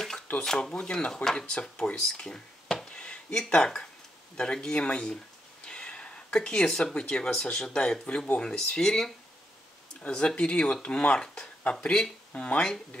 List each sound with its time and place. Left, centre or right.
0.4 s speech: centre
1.1 s speech: centre
1.4 s speech: left
9.9 s speech: left